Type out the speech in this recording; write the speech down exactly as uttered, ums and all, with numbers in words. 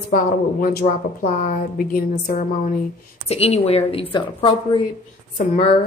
Bottle with one drop applied, beginning the ceremony, to anywhere that you felt appropriate, some myrrh.